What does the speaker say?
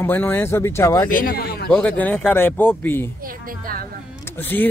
Bueno, eso, bicha, va, que vos que tenés cara de popi. Es de cama. Sí.